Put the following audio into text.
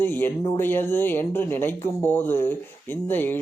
என்னுடையது என்று நினைக்கும்போது இந்த.